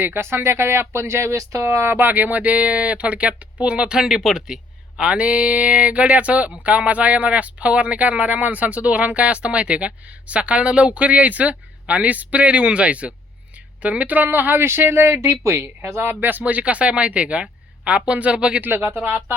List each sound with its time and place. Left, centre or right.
0.0 s speech: right; by 4.6 s centre
4.9 s speech: right
15.2 s speech: right
16.4 s speech: right
18.7 s speech: right